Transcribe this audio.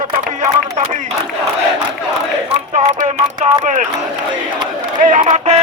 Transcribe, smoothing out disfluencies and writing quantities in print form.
দাবি, আমাদের দাবি মানতে হবে, মানতে হবে। এই আমাদের।